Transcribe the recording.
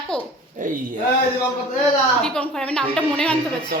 দীপঙ্কর, আমি নামটা মনে আনতে পারছি।